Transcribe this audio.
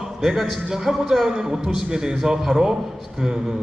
내가 진정 하고자 하는 authorship에 대해서 바로 그